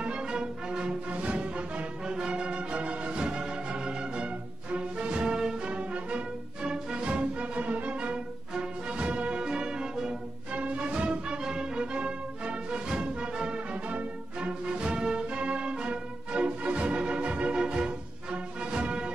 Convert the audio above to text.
(no speech)